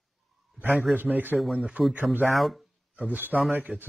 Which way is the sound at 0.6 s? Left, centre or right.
Right.